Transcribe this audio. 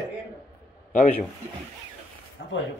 ها نشوف.